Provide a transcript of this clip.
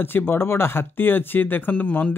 ଅଛି, ବଡ଼ ବଡ଼ ହାତୀ ଅଛି। ଦେଖନ୍ତୁ ମନ୍ଦିର।